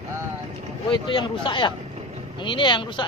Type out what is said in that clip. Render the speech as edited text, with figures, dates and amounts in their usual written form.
Oh, itu yang rusak ya? Yang ini yang rusak.